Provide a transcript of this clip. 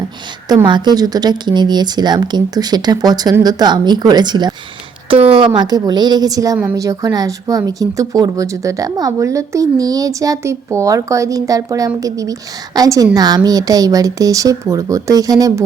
তো মাকে জুতোটা কিনে দিয়েছিলাম, কিন্তু সেটা পছন্দ তো আমিই করেছিলাম। তো মাকে বলেই রেখেছিলাম আমি যখন আসবো আমি কিন্তু পরবো জুতোটা। মা বললো তুই নিয়ে যা, তুই পর কয়দিন, তারপরে আমাকে দিবি। আমি বলছি না, আমি এটা এই বাড়িতে এসে পরবো। তো এখানে।